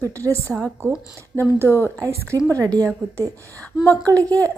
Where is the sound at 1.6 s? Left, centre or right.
Right.